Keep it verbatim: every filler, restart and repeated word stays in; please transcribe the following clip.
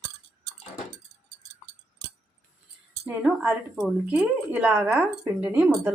నేను అరటి పువ్వులకి ఇలాగా పిండిని ముద్దలు.